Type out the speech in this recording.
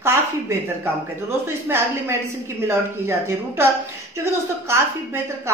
काफी बेहतर काम करते हैं। तो दोस्तों इसमें अगली मेडिसिन की मिलावट की जाती है रूटा, जो कि दोस्तों काफी बेहतर।